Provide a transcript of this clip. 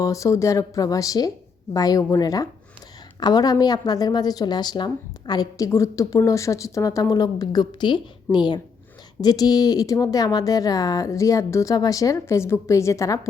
Saudi আরব প্রবাসী ভাই ও বোনেরা, আবার আমি আপনাদের মাঝে চলে আসলাম আরেকটি গুরুত্বপূর্ণ সচেতনতামূলক বিজ্ঞপ্তি নিয়ে, যেটি ইতিমধ্যে আমাদের রিয়াদ দূতাবাসের ফেসবুক পেজে তারা।